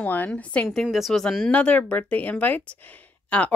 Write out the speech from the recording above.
One, same thing. This was another birthday invite.